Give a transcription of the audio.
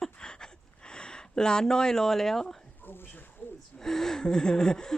หลานน้อยรอแล้ว Komische Frau ist hier.